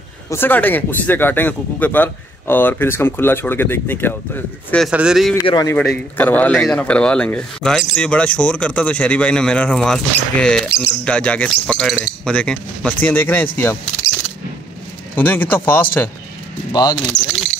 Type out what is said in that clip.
उससे काटेंगे, उसी से काटेंगे कुकू के पर, और फिर इसको हम खुला छोड़ के देखते हैं क्या होता है। इसके सर्जरी भी करवानी पड़ेगी, करवा लेंगे। गाइस तो ये बड़ा शोर करता, तो शहरी भाई ने मेरा रुमाल पकड़ के अंदर जाके इसको पकड़ रहे। वो देखें मस्तियाँ देख रहे हैं इसकी आप, वो देखें कितना फास्ट है, भाग नहीं जाए।